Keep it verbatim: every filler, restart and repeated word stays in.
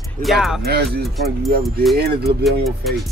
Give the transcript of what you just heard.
It's Y'all. Like the nastiest prank you ever did, and it's a little bit on your face.